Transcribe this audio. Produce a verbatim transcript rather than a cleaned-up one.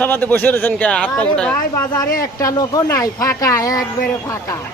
বাদে বসে রয়েছেন কে হাত পা গোটায়? আরে ভাই, বাজারে একটা লোকও নাই, ফাঁকা, একবারে ফাঁকা।